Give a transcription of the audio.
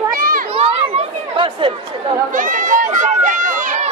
Person, sit down.